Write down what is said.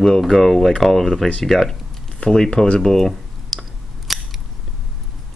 Will go like all over the place. You got fully posable.